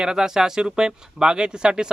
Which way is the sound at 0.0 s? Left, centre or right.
Centre.